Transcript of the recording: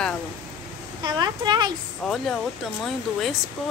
Tá lá atrás. Olha o tamanho do